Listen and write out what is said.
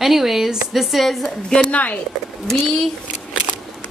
Anyways, this is good night. We.